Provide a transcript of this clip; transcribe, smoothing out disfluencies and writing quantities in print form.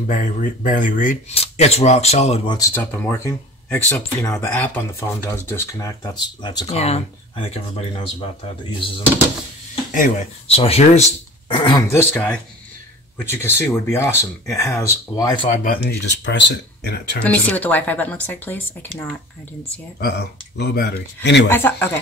Barely read. It's rock solid once it's up and working. Except, you know, the app on the phone does disconnect. That's a common. I think everybody knows about that that uses them. Anyway, so here's this guy, which you can see would be awesome. It has a Wi-Fi button. You just press it and it turns. Let me see what the Wi-Fi button looks like, please. I cannot. I didn't see it. Uh-oh. Low battery. Anyway. I thought, okay.